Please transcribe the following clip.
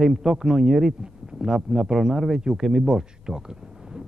Kthejmë tokë ndonjërit nga pronarëve që u kemi borxh tokën.